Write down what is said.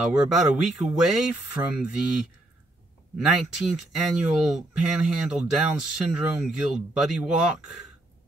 We're about a week away from the 19th Annual Panhandle Down Syndrome Guild Buddy Walk.